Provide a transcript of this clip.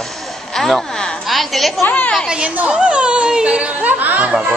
No. Ah, el teléfono está cayendo. No me acuerdo.